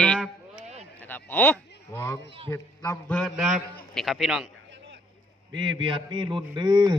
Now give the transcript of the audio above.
นะครับ โอ้ ของเพชรลำเพลินนะครับ นี่ครับพี่น้อง มีเบียดมีลุ้นดื้อ